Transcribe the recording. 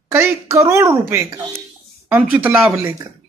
कई करोड़ रुपए का अनुचित लाभ लेकर।